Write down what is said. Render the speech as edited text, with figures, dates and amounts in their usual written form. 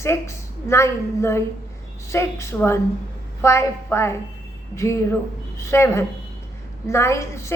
699615507 9.